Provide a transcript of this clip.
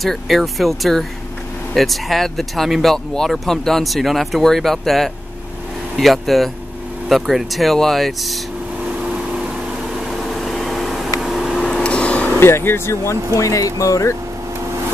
Air filter. It's had the timing belt and water pump done, so you don't have to worry about that. You got the upgraded tail lights. Yeah, here's your 1.8 motor.